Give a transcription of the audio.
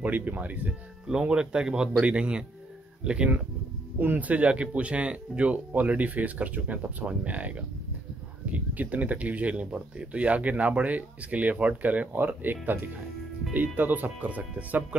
बड़ी बीमारी से। लोगों को लगता है कि बहुत बड़ी नहीं है, लेकिन उनसे जाके पूछें जो ऑलरेडी फेस कर चुके हैं, तब समझ में आएगा कि कितनी तकलीफ झेलनी पड़ती है। तो ये आगे ना बढ़े, इसके लिए एफर्ट करें और एकता दिखाएं। इतना तो सब कर सकते हैं, सब।